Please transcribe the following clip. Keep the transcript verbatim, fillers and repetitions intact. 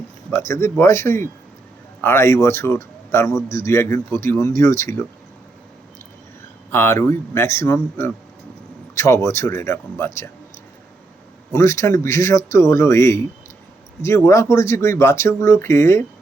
বাচ্চাদের বয়স ওই আড়াই বছর, তার মধ্যে দু একজন প্রতিবন্ধীও ছিল, আর ওই ম্যাক্সিমাম ছ বছর এরকম বাচ্চা। অনুষ্ঠানের বিশেষত্ব হলো এই যে ওরা করেছে ওই বাচ্চাগুলোকে।